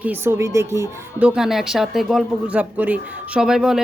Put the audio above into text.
ছবি দেখি, দোকানে একসাথে গল্প গুজব করি। সবাই বলে।